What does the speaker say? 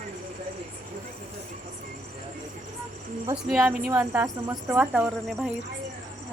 बसलोय आम्ही निवांत, असं मस्त वातावरण आहे बाहेर.